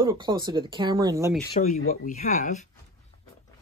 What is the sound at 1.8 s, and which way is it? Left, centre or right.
Speech, left.